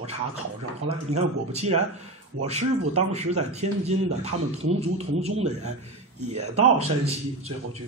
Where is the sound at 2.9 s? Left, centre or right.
Centre.